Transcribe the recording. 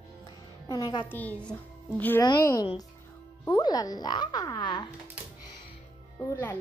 And I got these jeans. Ooh la la. Ooh la.